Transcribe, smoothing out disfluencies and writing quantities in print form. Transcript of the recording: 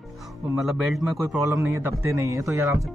मतलब बेल्ट में कोई प्रॉब्लम नहीं है, दबते नहीं है, तो ये आराम से।